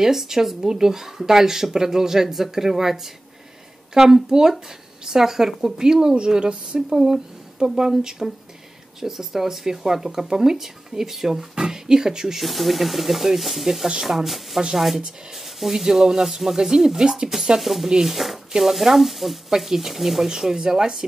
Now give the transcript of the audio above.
Я сейчас буду дальше продолжать закрывать компот. Сахар купила, уже рассыпала по баночкам. Сейчас осталось фейхоа только помыть, и все. И хочу еще сегодня приготовить себе каштан, пожарить. Увидела у нас в магазине 250 рублей килограмм. Вот пакетик небольшой взяла себе.